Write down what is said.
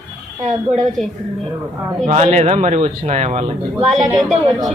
గొడవ చేసింది. రాలేదా మరి? వచ్చినాయా వాళ్ళకి? వాళ్ళకైతే వచ్చి.